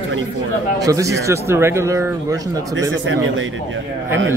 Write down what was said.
24. So this is just the regular version that's available This is emulated, yeah.